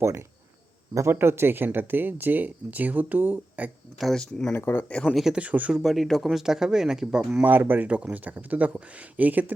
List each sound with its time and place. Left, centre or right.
0.9 s speech: right
4.0 s speech: centre
4.5 s speech: left
5.0 s speech: centre
5.4 s speech: centre
5.7 s speech: centre
7.4 s speech: right